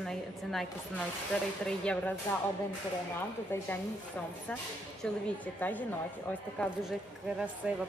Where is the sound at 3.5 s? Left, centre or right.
Centre.